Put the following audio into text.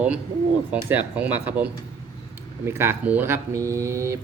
ผมโอ้ของแซ่บของหมักครับผม มีกากหมูนะครับ มี